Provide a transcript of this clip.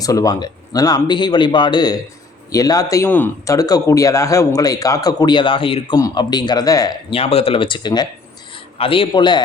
சொல்லுவாங்க. அதனால் அம்பிகை வழிபாடு எல்லாத்தையும் தடுக்கக்கூடியதாக, உங்களை காக்கக்கூடியதாக இருக்கும் அப்படிங்கிறத ஞாபகத்தில் வச்சுக்கோங்க. அதே போல்.